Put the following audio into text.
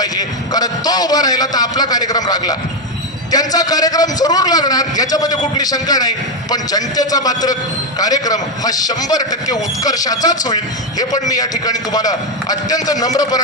पाहिजे, कारण तो उभा राहिला तर आपला कार्यक्रम लागला. त्यांचा कार्यक्रम जरूर लागणार, याच्यामध्ये कुठली शंका नाही, पण जनतेचा मात्र कार्यक्रम हा 100% उत्कर्षाचाच होईल, हे पण मी या ठिकाणी तुम्हाला अत्यंत नम्रपणे.